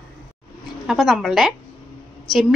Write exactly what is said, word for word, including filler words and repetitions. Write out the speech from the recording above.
അപ്പോൾ നമ്മളുടെ ചെമ്മീൻ.